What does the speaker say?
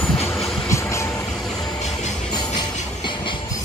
(no speech)